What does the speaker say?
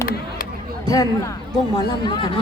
แทนวงหมอลำเนาะค่ะเนาะ